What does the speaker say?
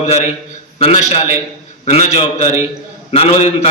ಜವಾಬ್ದಾರಿ, ನನ್ನ ಶಾಲೆ ನನ್ನ ಜವಾಬ್ದಾರಿ, ನಾನು ಓದಿದಂಥ.